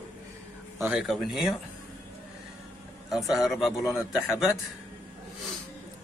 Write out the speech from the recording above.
ها هيك وين هي، فيها ربع بولونات تاعها بعد.